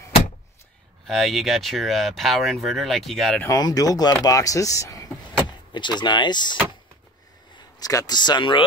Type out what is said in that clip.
You got your power inverter like you got at home. Dual glove boxes, which is nice. It's got the sunroof.